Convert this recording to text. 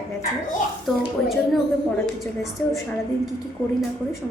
গেছে। তো ওই জন্য ওকে পড়াতে চলে এসেছে। ও সারাদিন কী কী করি না করি।